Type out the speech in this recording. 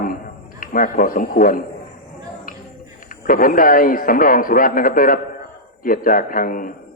มากพอสมควร กระผมได้สำรองสุรัตน์นะครับได้รับเกียรติจากทาง